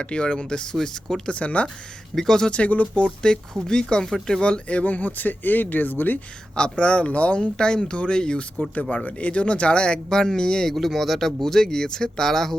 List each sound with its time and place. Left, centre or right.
0.0 s speech: left
2.1 s speech: centre
2.5 s speech: left
4.8 s speech: left
6.6 s speech: left
8.7 s speech: left; by 12.5 s centre